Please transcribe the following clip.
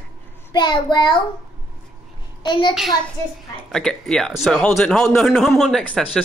Farewell. In the top this part. Okay, yeah, so hold it. Hold, no, no more next test. Just